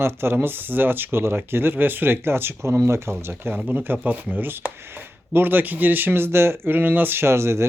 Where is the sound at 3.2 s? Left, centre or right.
Right.